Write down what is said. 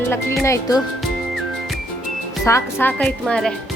ಎಲ್ಲ ಕ್ಲೀನ್ ಆಯಿತು, ಸಾಕು ಸಾಕಾಯ್ತು ಮಾರೆ.